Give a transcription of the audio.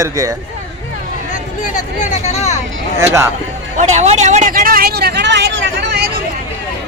இருக்கு? ஏக்கா. ஓட ஓட ஓட, கடை 500, கடை 500, கடை 500.